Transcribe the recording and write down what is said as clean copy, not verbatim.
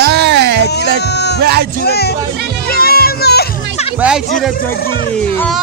Like, where I do that? Where I do that doggy?